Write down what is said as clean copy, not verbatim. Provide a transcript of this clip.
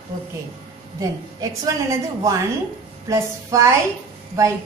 Okay, then x1 என்னது? 1 plus 5 by.